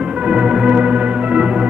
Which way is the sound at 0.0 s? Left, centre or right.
Right.